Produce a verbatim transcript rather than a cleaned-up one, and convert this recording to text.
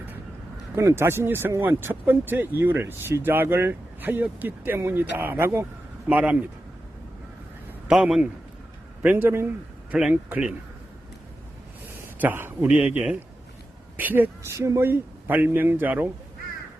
그는 자신이 성공한 첫 번째 이유를 시작을 하였기 때문이다 라고 말합니다. 다음은 벤저민 프랭클린. 자, 우리에게 피뢰침의 발명자로.